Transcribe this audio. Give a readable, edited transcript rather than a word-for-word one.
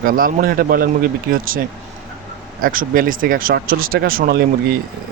লালমনিরহাটে broiler মুরগি বিক্রি হচ্ছে 142 থেকে 148 টাকা। সোনালী মুরগি।